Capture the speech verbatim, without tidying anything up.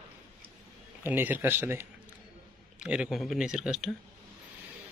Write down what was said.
আর নিচের কাজটা দেখেন, এরকম হবে নিচের কাজটা।